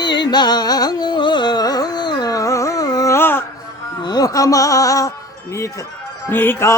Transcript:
మోహమా నీకా.